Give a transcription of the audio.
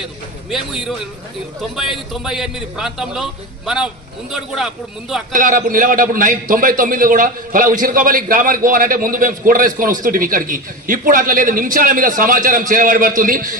మేము 95, 98 ప్రాంతంలో మన ముందు కూడా అప్పుడు ముందు అక్కగారు అప్పుడు నిలబడ్డప్పుడు 99 కూడా అలా ఉసిరికాపల్లి గ్రామానికి పోవాలంటే ముందు మేము స్కూటర్ వేసుకొని వస్తుంటే ఇక్కడికి. ఇప్పుడు అట్లా లేదు, నిమిషాల మీద సమాచారం చేరబడుతుంది.